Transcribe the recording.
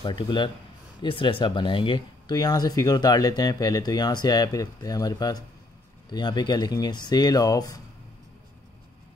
Particular. इस तरह से आप बनाएंगे। तो यहाँ से फिगर उतार लेते हैं पहले, तो यहाँ से आया फिर हमारे पास, तो यहाँ पे क्या लिखेंगे, सेल ऑफ।